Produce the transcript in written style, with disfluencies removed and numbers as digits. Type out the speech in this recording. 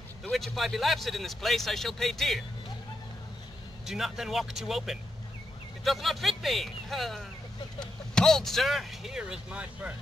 The which if I belapse it in this place, I shall pay dear. Do not then walk too open. It doth not fit me. Hold, sir, here is my purse.